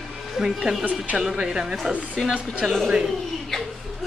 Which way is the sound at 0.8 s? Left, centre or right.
Right.